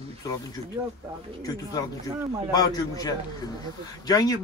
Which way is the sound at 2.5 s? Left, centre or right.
Centre.